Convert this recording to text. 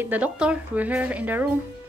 The doctor, we're here in the room.